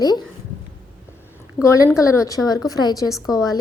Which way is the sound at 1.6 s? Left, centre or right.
Centre.